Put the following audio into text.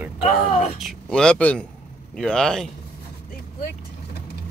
Garbage. What happened? Your eye? They flicked.